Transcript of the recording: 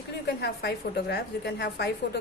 You can have 5 photographs. You can have 5 photographs.